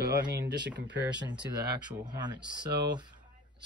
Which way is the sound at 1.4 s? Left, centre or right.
Centre.